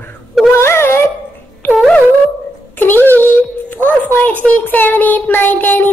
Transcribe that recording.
1 2 3 4 5 6 7 8 9 10.